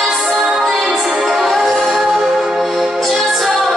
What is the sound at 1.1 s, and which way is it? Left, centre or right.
Music, centre.